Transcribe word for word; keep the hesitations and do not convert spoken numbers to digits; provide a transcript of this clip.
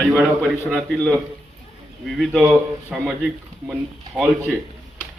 माळीवाडा परिसरातील विविध सामाजिक मन हॉलचे.